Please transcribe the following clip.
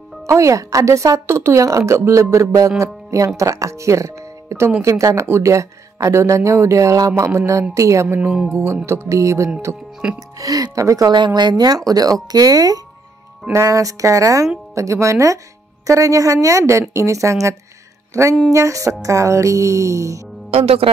Oh ya, ada satu tuh yang agak bleber banget yang terakhir. Itu mungkin karena udah adonannya udah lama menanti ya, menunggu untuk dibentuk. Tapi kalau yang lainnya udah oke. Nah, sekarang bagaimana kerenyahannya? Dan ini sangat renyah sekali. Untuk